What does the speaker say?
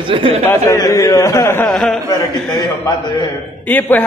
Pata, amigo. Pero que te dijo pata, yo. Y pues.